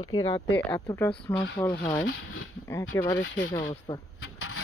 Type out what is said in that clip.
কালকে রাতে এতটা স্নোফল হয়, একেবারে শেষ অবস্থা।